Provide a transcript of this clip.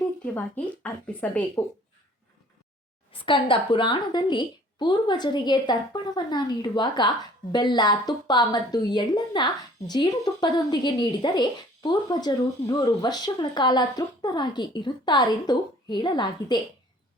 ನೈವೇದ್ಯವಾಗಿ ಅರ್ಪಿಸಬೇಕು. ಸ್ಕಂದ ಪುರಾಣದಲ್ಲಿ ಪೂರ್ವಜರಿಗೆ ತರ್ಪಣವನ್ನು ನೀಡುವಾಗ ಬೆಲ್ಲ, ತುಪ್ಪ ಮತ್ತು ಎಳ್ಳನ್ನು ಜೇನುತುಪ್ಪದೊಂದಿಗೆ ನೀಡಿದರೆ ಪೂರ್ವಜರು 100 ವರ್ಷಗಳ ಕಾಲ ತೃಪ್ತರಾಗಿ ಇರುತ್ತಾರೆಂದು ಹೇಳಲಾಗಿದೆ.